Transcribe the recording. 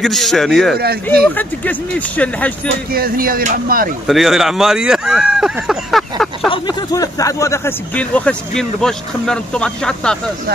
Ccan, yak. Iwa, qa tegg-as-nni ccan, lḥaǧ. Tniya di lɛemmariya. Tniya di lɛemmariya. Cɛawed mi twala tɛad wa da xas ggin, wa xas ggin lbac txemmar n ṭṭumaṭic ɛad taxas.